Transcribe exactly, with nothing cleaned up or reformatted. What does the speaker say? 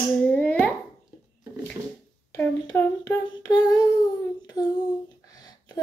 Pum, pum, pum, pum, pum.